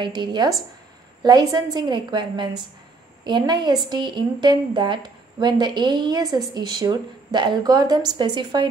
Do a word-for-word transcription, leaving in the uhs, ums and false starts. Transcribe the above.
Criteria. Licensing requirements. N I S T intend that when the A E S is issued, the algorithm specified.